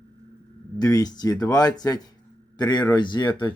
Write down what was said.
220, 3 розеточки.